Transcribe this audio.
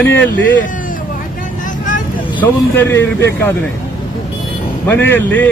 ಮನೆಯಲ್ಲಿ ಸೌಂದರ್ಯ ಇರಬೇಕಾದ್ರೆ, ಮನೆಯಲ್ಲಿ.